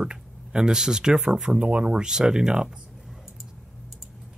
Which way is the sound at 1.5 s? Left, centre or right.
Right.